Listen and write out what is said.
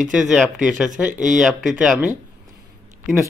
নিচে যে অ্যাপটি এসেছে এই অ্যাপটিতে আমি।